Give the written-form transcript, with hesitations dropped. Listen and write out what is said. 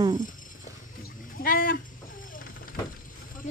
Nqa.